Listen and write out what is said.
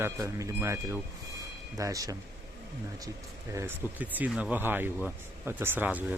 Міліметрів. Дальше. Значить, експлуатаційна вага його, це сразу я.